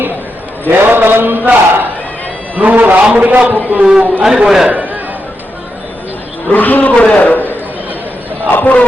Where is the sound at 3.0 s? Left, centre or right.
Right.